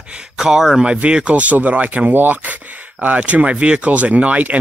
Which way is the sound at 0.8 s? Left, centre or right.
Right.